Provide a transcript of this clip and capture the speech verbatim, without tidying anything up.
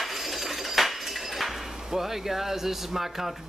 Well, hey guys, this is my contribution.